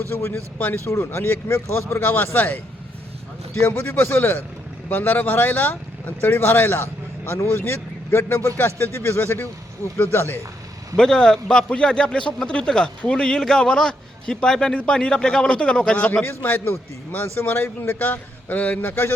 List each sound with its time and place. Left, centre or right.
0.1 s speech: left
1.9 s speech: left
3.7 s speech: left
4.9 s speech: left
7.3 s speech: left
7.6 s speech: left
10.9 s speech: centre
16.4 s speech: left
18.9 s speech: left